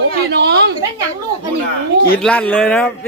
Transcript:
พี่น้อง เป็นหยังลูกอันนี้ กรี๊ดลั่นเลยนะครับ